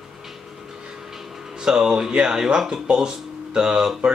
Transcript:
So yeah, you have to post the